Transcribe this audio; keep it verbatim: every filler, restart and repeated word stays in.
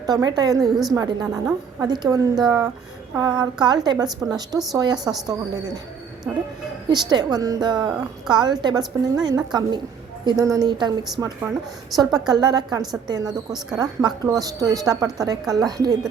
Tomato ಏನು use ಮಾಡಿಲ್ಲ ನಾನು. ಅದಕ್ಕೆ ಒಂದು ಕಾಲು ಟೇಬಲ್ ಸ್ಪೂನಷ್ಟು ಸೋಯಾ ಸಾಸ್ ತೊಗೊಂಡಿದ್ದೀನಿ ನೋಡಿ. ಇಷ್ಟೇ, ಒಂದು ಕಾಲು ಟೇಬಲ್ ಸ್ಪೂನಿಂದ ಇನ್ನೂ ಕಮ್ಮಿ. ಇದನ್ನು ನೀಟಾಗಿ ಮಿಕ್ಸ್ ಮಾಡಿಕೊಂಡು ಸ್ವಲ್ಪ ಕಲ್ಲರಾಗಿ ಕಾಣಿಸುತ್ತೆ ಅನ್ನೋದಕ್ಕೋಸ್ಕರ, ಮಕ್ಕಳು ಅಷ್ಟು ಇಷ್ಟಪಡ್ತಾರೆ ಕಲ್ಲರ್ ಇದ್ದರೆ.